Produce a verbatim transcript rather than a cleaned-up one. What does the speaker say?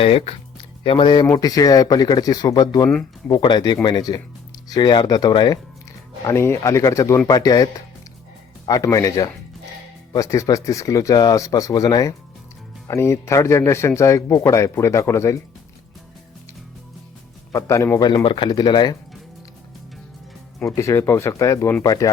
एक यामध्ये मोठी शेळी आहे पलीकडची, सोबत दोन बोकड आहेत एक महिन्याचे. शेळी अर्धा तवर आहे आणि अलीकडच्या दोन पाटी आहेत आठ महिन्याच्या, पस्तीस पस्तीस किलोच्या आसपास वजन आहे. आणि थर्ड जनरेशनचा एक बोकड आहे, पुढे दाखवला जाईल. पत्ता आणि मोबाईल नंबर खाली दिलेला आहे. मोठी शेळी पाहू शकताय, दोन पाटी.